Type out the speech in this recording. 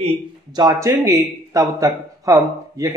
जांचेंगे तब तक हम यह।